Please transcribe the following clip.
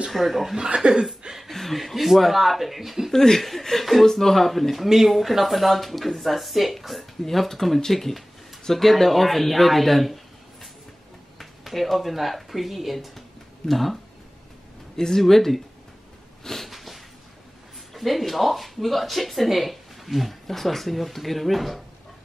Corridor because it's What? Not happening. What's not happening? Me walking up and down because it's at 6. You have to come and check it. So get the oven ready then. Get oven like preheated. No. Is it ready? Clearly not. We got chips in here. Yeah. That's why I say you have to get it ready.